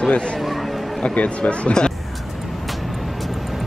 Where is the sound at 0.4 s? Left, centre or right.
Centre.